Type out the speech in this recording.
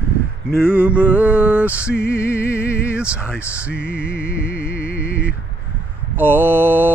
New mercies I see. All.